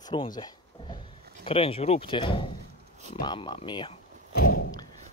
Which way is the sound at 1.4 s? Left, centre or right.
Left.